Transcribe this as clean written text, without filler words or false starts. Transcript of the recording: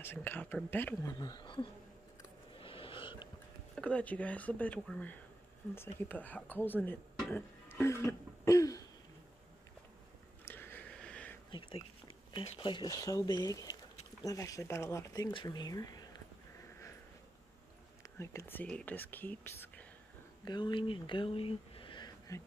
And copper bed warmer. Huh. Look at that, you guys, the bed warmer. It's like you put hot coals in it. Like this place is so big. I've actually bought a lot of things from here. You can see it just keeps going and going.